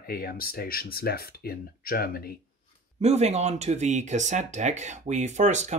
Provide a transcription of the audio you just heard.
AM stations left in Germany. Moving on to the cassette deck, we first come